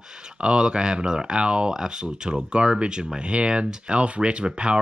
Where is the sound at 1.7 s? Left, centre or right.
Right.